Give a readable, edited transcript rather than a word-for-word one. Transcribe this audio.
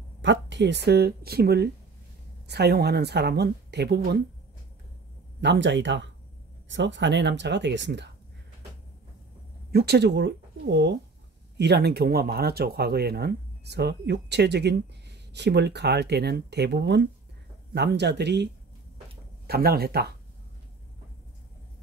밭에서 힘을 사용하는 사람은 대부분 남자이다. 그래서 사내 남자가 되겠습니다. 육체적으로 일하는 경우가 많았죠, 과거에는. 그래서 육체적인 힘을 가할 때는 대부분 남자들이 담당을 했다.